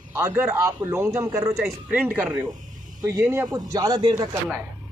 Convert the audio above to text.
अगर आप long jump कर रहे हो चाहे स्प्रिंट कर रहे हो, तो ये नहीं आपको ज़्यादा देर तक करना है।